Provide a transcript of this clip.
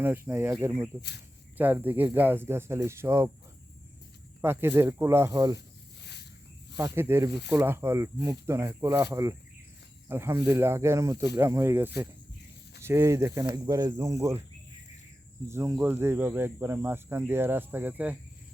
মানুষ নাই আগের মতো। চারদিকে গাছ গাছালি সব, পাখিদের কোলাহল, পাখিদের কোলাহল, মুক্ত নয় কোলাহল। আলহামদুলিল্লাহ আগের মতো গ্রাম হয়ে গেছে। সেই দেখেন একবারে জঙ্গল, জঙ্গল যেইভাবে একবারে মাঝখান দিয়ে রাস্তা গেছে।